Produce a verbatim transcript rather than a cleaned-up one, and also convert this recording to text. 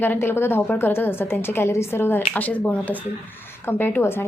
कारण ते लोक तर धावपळ करतच असतात, त्यांचे कॅलरीज तर रोज असेच बर्न होत असतील compare to us. आणि.